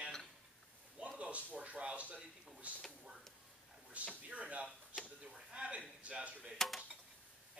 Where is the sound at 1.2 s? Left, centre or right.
Right.